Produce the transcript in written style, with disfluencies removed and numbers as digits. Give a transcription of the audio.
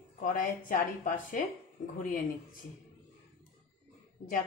কড়াইয়ের চারিপাশে ঘুরিয়ে নিচ্ছি।